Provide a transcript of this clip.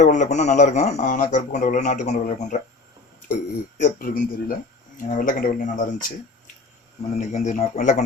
கொண்டை பண்ணால் நல்லாயிருக்கும். நான் ஆனால் கருப்பு கொண்ட கடலை, நாட்டு கொண்ட கடலை பண்ணுறேன். எப்படி இருக்குன்னு தெரியல. ஏன்னா வெள்ளை கொண்ட கடலை நல்லா இருந்துச்சு. வந்து இன்றைக்கி வந்து நான் வெள்ளை கொண்ட.